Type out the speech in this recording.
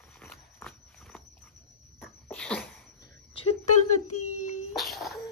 Chutalvati.